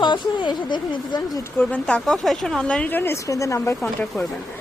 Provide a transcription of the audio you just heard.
সরাসরি এসে দেখে নিতে চান, ভিজিট করবেন তাকাও ফ্যাশন। অনলাইনের জন্য স্ক্রিনের নাম্বার কন্ট্যাক্ট করবেন।